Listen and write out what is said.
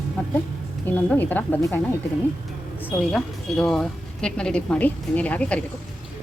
ಮತ್ತು ಇನ್ನೊಂದು ಈ ಥರ ಬದನೆಕಾಯಿನ ಇಟ್ಟಿದ್ದೀನಿ. ಸೊ ಈಗ ಇದು ಹಿಟ್ಟಿನಲ್ಲಿ ಡಿಪ್ ಮಾಡಿ ಎಣ್ಣೆಯಲ್ಲಿ ಹಾಕಿ ಕರಿಬೇಕು.